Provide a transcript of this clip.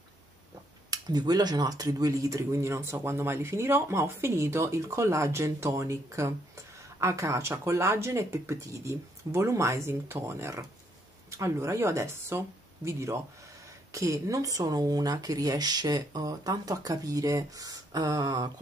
Di quello ce n'ho altri 2 litri, quindi non so quando mai li finirò, ma ho finito il Collagen Tonic Acacia, collagene e peptidi Volumizing Toner. Allora, io adesso vi dirò che non sono una che riesce tanto a capire.